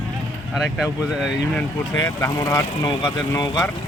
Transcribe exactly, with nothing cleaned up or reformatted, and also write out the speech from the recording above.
আর একটা উপ ইউনিয়ন পড়ছে ধামইরহাট নওগাঁদের নওগাঁর।